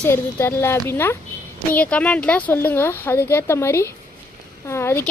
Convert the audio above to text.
செய்கிறது தெரில அப்படின்னா நீங்கள் கமெண்ட்டில் சொல்லுங்கள். அதுக்கேற்ற மாதிரி.